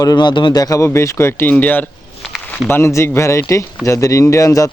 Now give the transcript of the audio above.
পর্বের মাধ্যমে দেখাবো বেশ কয়েকটি ইন্ডিয়ার বাণিজ্যিক ভ্যারাইটি, যাদের ইন্ডিয়ান জাত।